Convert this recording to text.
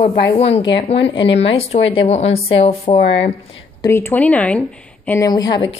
Buy one, get one, and in my store they were on sale for $3.29. And then we have a